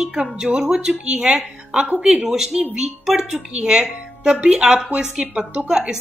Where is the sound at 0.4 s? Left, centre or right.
Centre.